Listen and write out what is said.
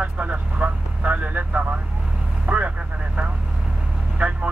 Le colostrum, sans le lait de sa mère, peu après sa naissance. Quand ils m'ont